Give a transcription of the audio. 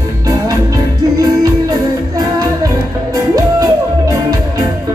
Woo!